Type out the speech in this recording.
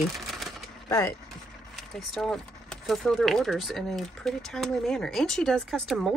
But they still fulfill their orders in a pretty timely manner. And she does custom mold.